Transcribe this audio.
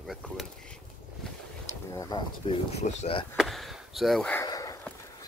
Red currants. Yeah, I might have to be ruthless there. So.